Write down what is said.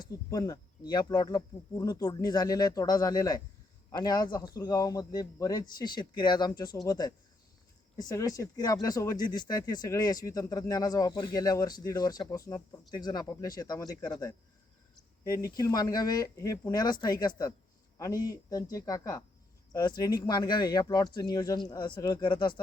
उत्पन्न या प्लॉटला पूर्ण तोडणी झालेलं आहे, तोडा झालेला आहे. आणि आज हसूर गावामधले बरेचसे शेतकरी आज आमच्यासोबत आहेत. हे सगळे शेतकरी आपल्यासोबत जे दिसत आहेत, हे सगळे यशवी तंत्रज्ञानाचा वापर गेल्या वर्ष दीड वर्षापासून प्रत्येकजण आपापल्या शेतामध्ये करत आहेत. हे निखिल मानगावे हे पुण्याला स्थायिक असतात आणि त्यांचे काका श्रेणिक मानगावे या प्लॉटचं नियोजन सगळं करत असतात.